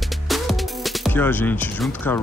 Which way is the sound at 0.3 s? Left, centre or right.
Centre.